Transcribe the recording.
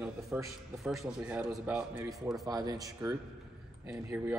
The first ones we had was about maybe 4 to 5 inch group, and here we are.